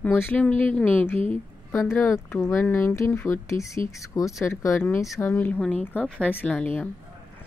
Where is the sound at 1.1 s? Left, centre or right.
Right.